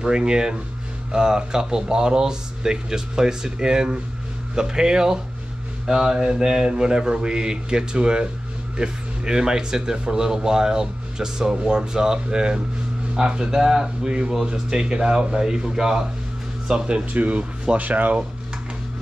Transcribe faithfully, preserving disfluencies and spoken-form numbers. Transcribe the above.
Bring in a couple bottles. They can just place it in the pail, uh, and then whenever we get to it, if it might sit there for a little while just so it warms up, and after that we will just take it out. And I even got something to flush out.